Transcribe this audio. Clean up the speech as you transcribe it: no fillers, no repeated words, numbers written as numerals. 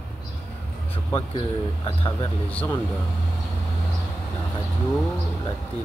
Je crois que à travers les ondes, la radio, la